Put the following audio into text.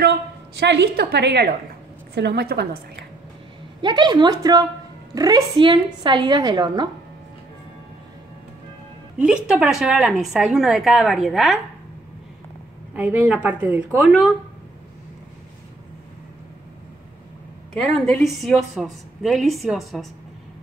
Ya listos para ir al horno. Se los muestro cuando salgan. Y acá les muestro recién salidas del horno. Listo para llevar a la mesa. Hay uno de cada variedad. Ahí ven la parte del cono. Quedaron deliciosos, deliciosos.